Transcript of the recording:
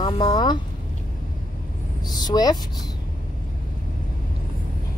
Swift.